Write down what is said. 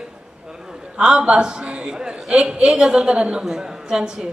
हाँ, बस एक गज़ल तरन्नुम में चंद शेर।